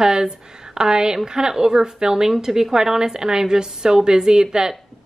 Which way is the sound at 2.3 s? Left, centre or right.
Centre.